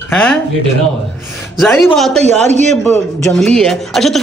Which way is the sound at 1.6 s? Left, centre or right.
Centre.